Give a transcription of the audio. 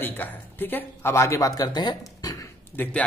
तरीका है। ठीक है, अब आगे बात करते हैं, देखते हैं।